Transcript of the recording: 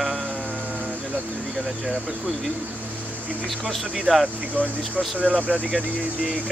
dell'atletica leggera, per cui il discorso didattico, il discorso della pratica di